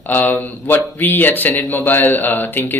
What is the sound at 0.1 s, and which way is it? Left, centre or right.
Speech, left.